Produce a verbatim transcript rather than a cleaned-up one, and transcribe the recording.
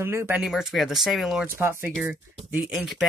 Some new Bendy merch. We have the Sammy Lawrence pop figure, the Ink